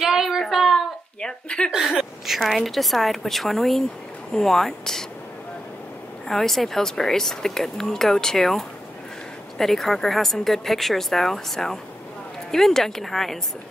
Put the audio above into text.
Yay, we're fat! Yep. Trying to decide which one we want. I always say Pillsbury's the good go-to. Betty Crocker has some good pictures though, so. Even Duncan Hines.